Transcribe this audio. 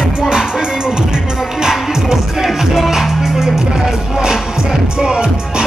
One, it ain't no shame in our game, you know a thing, son. Living a fast life, fast car.